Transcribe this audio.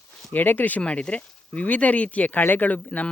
ಎಡೆ ಕೃಷಿ ಮಾಡಿದರೆ ವಿವಿಧ ರೀತಿಯ ಕಳೆಗಳು ನಮ್ಮ.